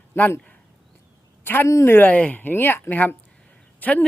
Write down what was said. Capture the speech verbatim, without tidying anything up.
นั่น ฉันเหนื่อยอย่างเงี้ยนะครับ ฉัน